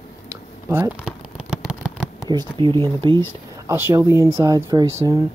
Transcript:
But here's the Beauty and the Beast. I'll show the insides very soon.